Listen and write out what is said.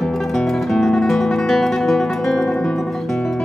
(no speech)